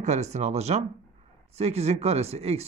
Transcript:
Karesini alacağım. 8'in karesi eksi.